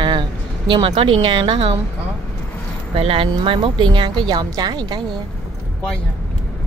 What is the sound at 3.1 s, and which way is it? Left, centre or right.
Speech, right.